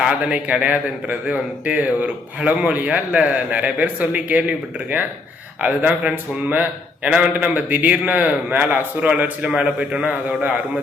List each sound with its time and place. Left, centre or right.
0.0 s a man's voice: centre
9.5 s a man's voice: centre